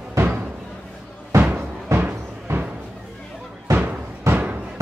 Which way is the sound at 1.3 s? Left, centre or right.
Right.